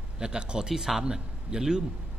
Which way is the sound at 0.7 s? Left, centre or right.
Centre.